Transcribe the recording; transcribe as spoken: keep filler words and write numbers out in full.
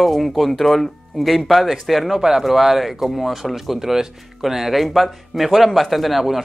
Un control, un gamepad externo para probar cómo son los controles con el gamepad. Mejoran bastante en algunos.